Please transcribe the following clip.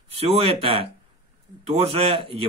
Все это тоже